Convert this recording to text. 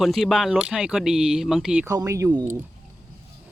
คนที่บ้านรดให้ก็ดี บางทีเขาไม่อยู่